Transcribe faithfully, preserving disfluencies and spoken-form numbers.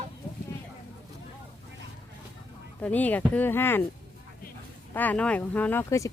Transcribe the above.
ตัวนี้ก็คือห้าน ป้าน้อยของเฮาเนาะคือสิ